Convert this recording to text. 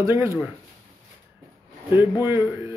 Anladınız mı? Bu